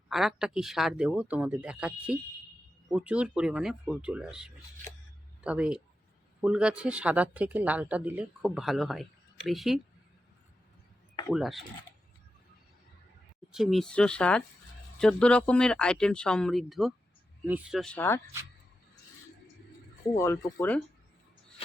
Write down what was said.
আর একটা কি সার দেবো তোমাদের দেখাচ্ছি, প্রচুর পরিমাণে ফুল চলে আসবে। তবে ফুল গাছে সাদার থেকে লালটা দিলে খুব ভালো হয়, বেশি ফুল আসে। হচ্ছে মিশ্র সার, 14 রকমের আইটেম সমৃদ্ধ মিশ্র সার, খুব অল্প করে।